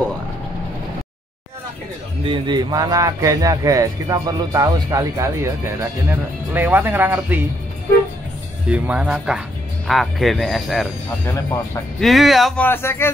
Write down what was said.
Ndi mana agennya, guys? Kita perlu tahu sekali-kali ya, daerah kene lewat yang ora ngerti. Di manakah agennya SR? Agennya Polsek. Iya, Polseknya.